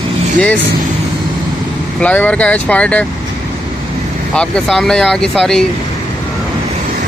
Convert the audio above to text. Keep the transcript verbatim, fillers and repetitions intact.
ये इस फ्लाईओवर का एच पॉइंट है आपके सामने। यहाँ की सारी।